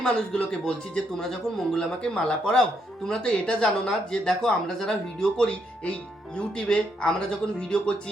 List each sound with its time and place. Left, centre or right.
0.3 s speech: centre